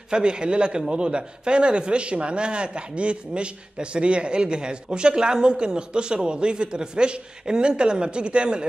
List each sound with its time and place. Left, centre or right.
0.1 s a man's voice: right